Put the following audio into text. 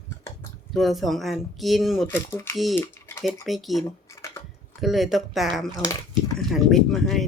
ตัวละสองอันกินหมดแต่คุกกี้เพชรไม่กิน ก็เลยต้องตามเอาอาหารเม็ดมาให้